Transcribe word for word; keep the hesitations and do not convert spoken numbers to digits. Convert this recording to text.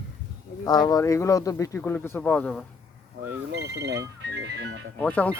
আবার এগুলোও তো বিক্রি করলে কিছু পাওয়া যাবে। এগুলো অবশ্য নেই, এগুলো মাথা। অবশ্য এখন।